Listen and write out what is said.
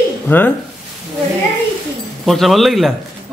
ହଁ, ପରଟା ଭଲ ଲାଗିଲା।